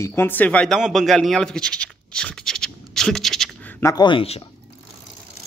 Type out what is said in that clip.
Quando você vai dar uma bangalinha, ela fica na corrente, ó.